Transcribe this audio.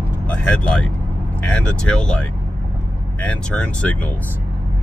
A headlight and a tail light and turn signals.